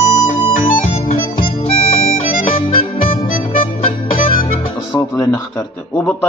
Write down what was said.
الصوت اللي أنا اخترته.